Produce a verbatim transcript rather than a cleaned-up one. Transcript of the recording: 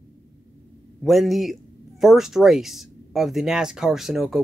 When the first race of the NASCAR Sunoco